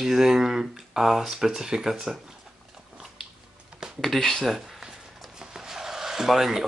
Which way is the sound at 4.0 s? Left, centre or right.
Centre.